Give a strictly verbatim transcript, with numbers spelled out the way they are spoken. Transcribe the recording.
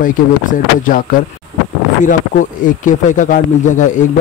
के वेबसाइट पर जाकर। फिर आपको ए के एफ आई का कार्ड मिल जाएगा। एक बार।